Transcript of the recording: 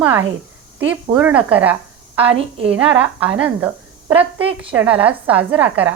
आहेत ती पूर्ण करा आणि येणारा आनंद प्रत्येक क्षणाला साजरा करा.